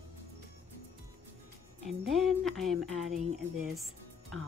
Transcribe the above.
And then I am adding this